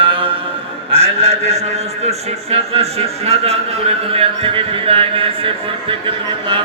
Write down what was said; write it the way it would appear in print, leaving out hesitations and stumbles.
আল্লাহ, যে সমস্ত শিক্ষকরা শিক্ষাদান করে দুনিয়ার থেকে বিদায় নিয়েছে, প্রত্যেককে তুমি।